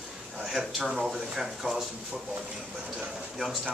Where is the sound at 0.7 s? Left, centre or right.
Centre.